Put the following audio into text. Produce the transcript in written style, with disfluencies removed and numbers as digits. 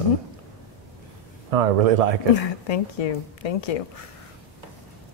Oh, I really like it. Thank you. Thank you.